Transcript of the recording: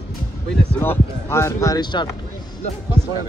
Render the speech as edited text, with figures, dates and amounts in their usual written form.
ल, fire fire start.